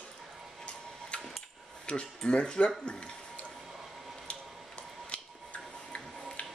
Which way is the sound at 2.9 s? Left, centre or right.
Left.